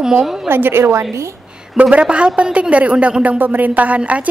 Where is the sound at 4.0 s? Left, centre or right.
Right.